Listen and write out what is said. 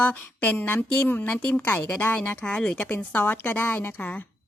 เป็นน้ำจิ้มไก่ก็ได้นะคะ หรือจะเป็นซอสก็ได้นะคะ